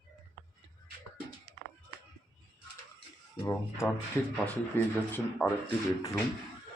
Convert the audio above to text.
এবং তার ঠিক পাশেই পেয়ে যাচ্ছেন আরেকটি বেডরুম।